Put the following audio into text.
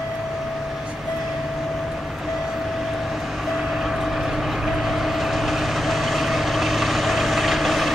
(no speech)